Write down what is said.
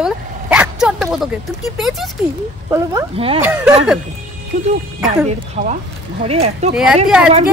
এক চড় দেবো তোকে, তুই কি পেয়েছিস কি বলো মা? হ্যাঁ, শুধু বাইরের খাওয়া, ঘরে এত আজকে।